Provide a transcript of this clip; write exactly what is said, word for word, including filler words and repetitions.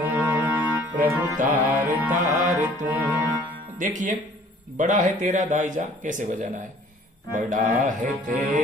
प्रभु तार तार तू। देखिए बड़ा है तेरा दाइजा कैसे बजाना है। बड़ा है तेरा।